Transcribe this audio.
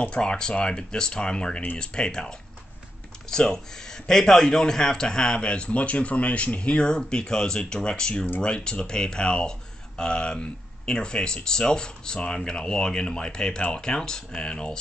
Proxai, but this time we're going to use PayPal. So PayPal, you don't have to have as much information here because it directs you right to the PayPal interface itself. So I'm going to log into my PayPal account and I'll